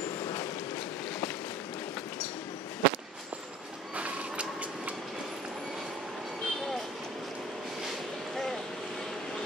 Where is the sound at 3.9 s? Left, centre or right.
Right.